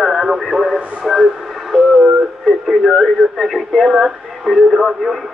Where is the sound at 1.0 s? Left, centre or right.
Centre.